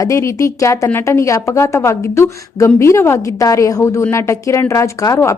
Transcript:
ಅದೇ ರೀತಿ ಖ್ಯಾತ ನಟನಿಗೆ ಅಪಘಾತವಾಗಿದ್ದು ಗಂಭೀರವಾಗಿದ್ದಾರೆ. ಹೌದು, ನಟ ಕಿರಣ್ ರಾಜ್ ಕಾರು.